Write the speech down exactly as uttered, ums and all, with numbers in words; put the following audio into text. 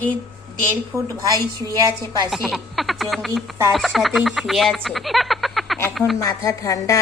দেড় ফুট ভাই শুয়ে আছে পাশে, জঙ্গি তার সাথেই শুয়ে আছে। এখন মাথা ঠান্ডা।